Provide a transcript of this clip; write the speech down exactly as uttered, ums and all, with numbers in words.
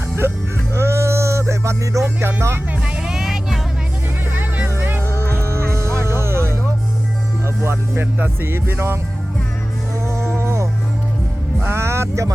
เออแต่วันนี้ดกจังเนาะ เออ ขบวนเป็นตาสีพี่น้อง โอ้ ปาดจะมา